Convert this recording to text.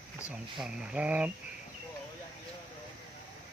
สองฝั่งนะครับ